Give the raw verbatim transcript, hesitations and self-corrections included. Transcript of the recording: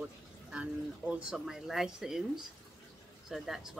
And also my license. So that's